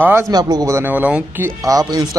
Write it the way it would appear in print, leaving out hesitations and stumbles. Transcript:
आज मैं आप लोगों को बताने वाला हूं कि आप इंस्टा।